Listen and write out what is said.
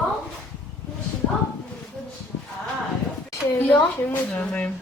אמא שלו ודודה שלו. מהמם.